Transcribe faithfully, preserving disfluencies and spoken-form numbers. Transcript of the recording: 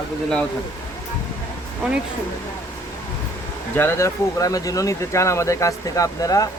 যদি নাও থাকে। অনেক সুন্দর। যারা যারা প্রোগ্রামের জন্য নিতে চান আমাদের কাছ থেকে আপনারা।